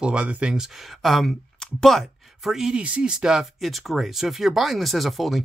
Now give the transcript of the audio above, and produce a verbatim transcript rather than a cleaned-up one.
Of other things. Um, but for E D C stuff, it's great. So if you're buying this as a folding